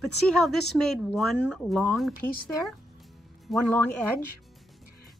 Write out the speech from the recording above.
But see how this made one long piece there? One long edge?